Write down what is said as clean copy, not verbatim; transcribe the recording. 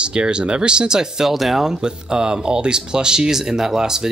Scares him. Ever since I fell down with all these plushies in that last video,